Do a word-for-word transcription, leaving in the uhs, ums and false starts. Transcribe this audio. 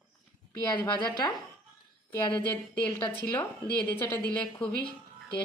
পেঁয়াজ ভাজাটা, পেঁয়াজের যে তেলটা ছিল দিয়ে দিয়েছি, এটা দিলে খুবই।